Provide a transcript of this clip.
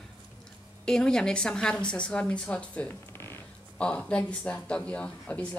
Én úgy emlékszem, 336 fő a regisztrált tagja a.